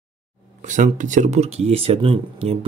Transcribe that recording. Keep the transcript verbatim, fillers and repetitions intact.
В Санкт-Петербурге есть одно необычное.